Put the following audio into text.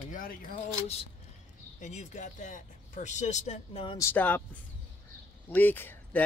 You're out at your hose and you've got that persistent nonstop leak.